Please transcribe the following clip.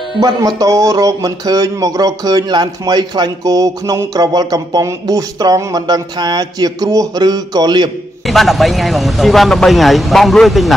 បាត់ម៉ូតូរកមិនឃើញ មករកឃើញឡានថ្មីខ្លាញ់គោក្នុងក្រវិលកំប៉ុងប៊ូស្ត្រង់ មិនដឹងថាជាគ្រោះឬក៏លៀប។ បាន13ថ្ងៃបងម៉ូតូ ជិះបាន13ថ្ងៃបងលួចទិញណា?